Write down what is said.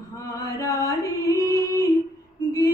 महारानी।